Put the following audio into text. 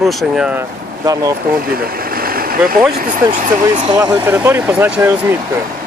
Порушення даного автомобіля. Ви погоджуєтесь з тим, що це виїзд з прилеглої території, позначений розміткою?